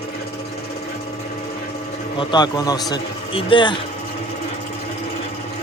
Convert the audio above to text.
Отак воно все іде.